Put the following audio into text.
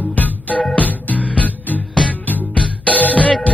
(no speech)